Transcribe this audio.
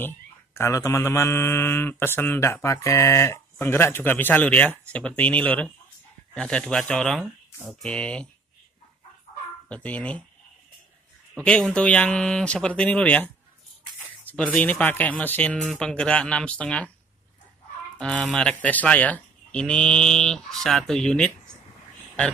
Kalau teman-teman pesen tidak pakai penggerak juga bisa lur ya. Seperti ini lur. Ada dua corong. Oke. Seperti ini. Oke, untuk yang seperti ini lur ya. Seperti ini pakai mesin penggerak 6,5 merek Tesla ya. Ini satu unit.